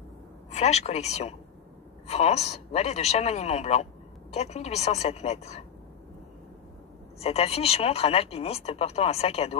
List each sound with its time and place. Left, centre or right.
0.5 s speech: left
7.2 s speech: left